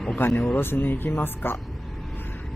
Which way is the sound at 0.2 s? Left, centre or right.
Left.